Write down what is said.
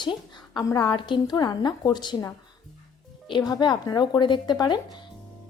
আমরা আর কিন্তু রান্না করছি না। এভাবে আপনারাও করে দেখতে পারেন।